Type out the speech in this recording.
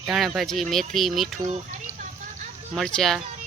ધાણા ભાજી, મેથી, મીઠું, મરચાં.